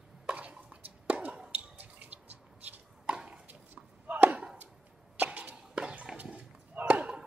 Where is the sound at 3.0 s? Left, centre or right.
Centre.